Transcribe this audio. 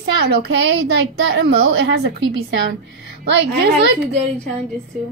Sound, okay? Like that emote, it has a creepy sound. Like, just look. I have 2 daily challenges too.